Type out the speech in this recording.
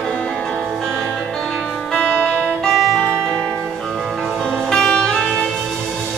(no speech)